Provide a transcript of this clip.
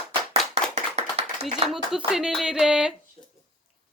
Nice mutlu senelere.